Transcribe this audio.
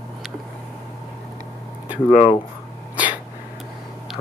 Too low.